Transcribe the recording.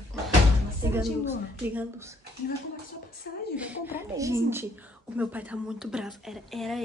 Liga a luz, liga a luz. Ele vai comprar sua passagem, vai comprar mesmo. Gente, o meu pai tá muito bravo. Era.